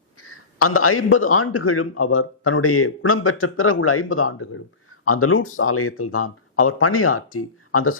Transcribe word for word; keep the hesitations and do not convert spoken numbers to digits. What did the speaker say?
அந்த ஐம்பது ஆண்டுகளும் அவர் தன்னுடைய குணம் பெற்ற பிறகுள்ள ஐம்பது ஆண்டுகளும் அந்த லூர்ட்ஸ் ஆலயத்தில் தான் அவர் பணியாற்றி அந்த.